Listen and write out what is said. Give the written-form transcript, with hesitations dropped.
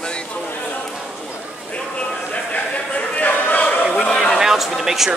And we need an announcement to make sure.